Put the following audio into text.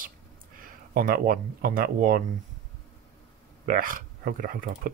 On that one. How do I put